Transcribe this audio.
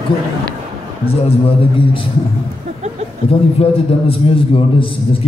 Gucken, wie es alles weitergeht. Da kam die Platte, dann das Musical und das.